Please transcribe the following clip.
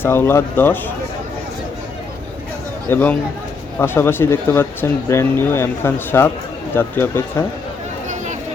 সাওলাত 10 এবং পাশাপাশি দেখতে পাচ্ছেন brand new M খান 7 যাত্রী অপেক্ষা।